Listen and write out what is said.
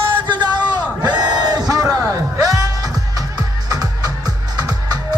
Jijau. Jai Shivray.